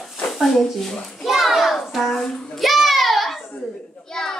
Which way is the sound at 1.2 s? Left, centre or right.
Centre.